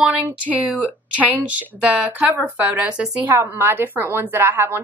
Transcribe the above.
Wanting to change the cover photo, so see how my different ones that I have on